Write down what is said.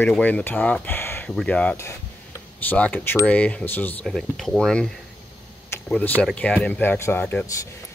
Right away in the top, we got socket tray. This is, I think, Torin with a set of cat impact sockets.